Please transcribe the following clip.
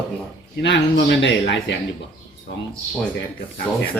ที่นั่งมันบ่แม่นได้หลายแสนอยู่บ่2 แสนเกือบ3 แสน